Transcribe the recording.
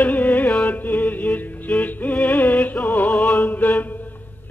Της γης συστήσονται.